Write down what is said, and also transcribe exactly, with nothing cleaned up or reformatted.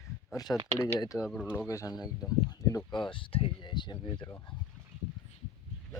વરસાદ પડી જાય તો આપણું લોકેશન એકદમ લીલું ઘાસ થઈ જાય છે મિત્રો.